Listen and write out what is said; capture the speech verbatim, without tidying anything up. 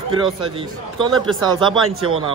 Вперед садись. Кто написал? Забаньте его на.